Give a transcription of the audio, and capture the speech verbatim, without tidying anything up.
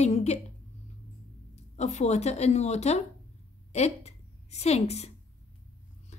Of water in water, it sinks.